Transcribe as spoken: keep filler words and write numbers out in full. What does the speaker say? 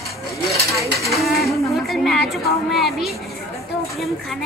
Hotel में आ चुका हूँ मैं अभी, तो अभी हम खाना।